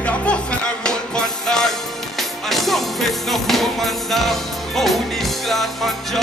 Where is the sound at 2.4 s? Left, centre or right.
Centre.